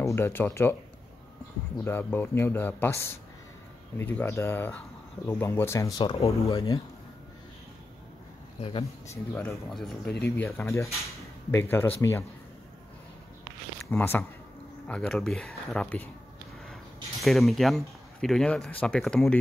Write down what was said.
Udah cocok, udah bautnya udah pas. Ini juga ada lubang buat sensor O2 nya, ya kan? Di sini juga ada lubang sensor O2, jadi biarkan aja bengkel resmi yang memasang agar lebih rapi. Oke, demikian videonya, sampai ketemu di